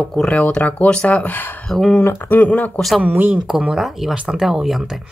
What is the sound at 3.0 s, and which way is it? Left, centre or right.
Speech, right.